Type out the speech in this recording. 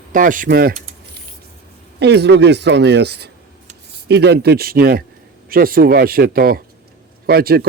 Taśmę. I z drugiej strony jest identycznie. Przesuwa się to. Słuchajcie,